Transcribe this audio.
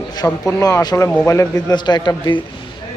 সম্পূর্ণ আসলে মোবাইলের বিজনেসটা একটা।